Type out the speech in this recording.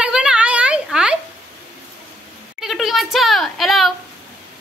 লাগবে না, আয় আয় আয়। টুকি মারছ, এলাও।